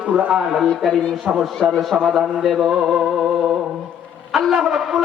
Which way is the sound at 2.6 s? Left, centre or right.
Centre.